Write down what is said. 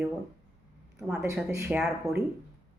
তোমাদের সাথে শেয়ার করি।